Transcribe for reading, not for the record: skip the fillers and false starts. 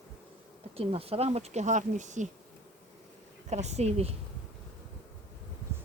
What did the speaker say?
Такі в нас рамочки гарні всі, красиві.